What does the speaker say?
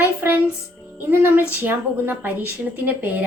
Hi friends, ഇന്ന് നമ്മൾ ചെയ്യാൻ പോകുന്ന പരീക്ഷണത്തിന്റെ പേരാണ്.